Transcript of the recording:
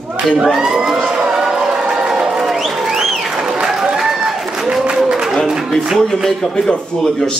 in Bradford East. And before you make a bigger fool of yourself,